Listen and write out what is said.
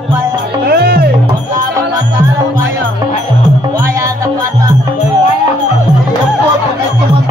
பயம், உக்கார பார்த்தாலும் பயம், வாயால பார்த்தா. எப்போ கிடைக்கும்?